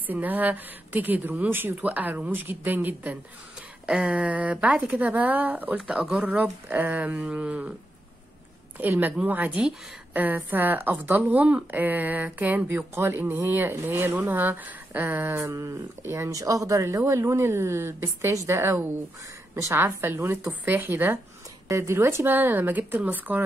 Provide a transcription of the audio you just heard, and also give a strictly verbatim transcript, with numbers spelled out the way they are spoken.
انها تجهد رموشي وتوقع الرموش جدا جدا. آه بعد كده بقى قلت اجرب آم، المجموعة دي، آه فافضلهم آه كان بيقال ان هي اللي هي لونها آم، يعني مش أخضر، اللي هو اللون البستاش ده، أو مش عارفة اللون التفاحي ده. دلوقتي بقى أنا لما جبت الماسكارا.